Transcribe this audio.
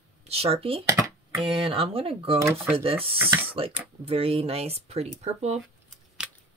Sharpie, and I'm gonna go for this like very nice, pretty purple.